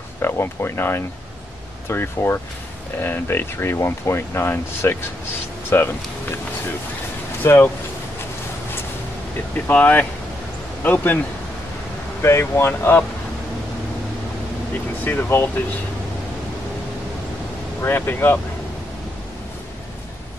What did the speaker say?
About 1.934, and bay 3 1.967 2. So if I open bay 1 up, you can see the voltage ramping up.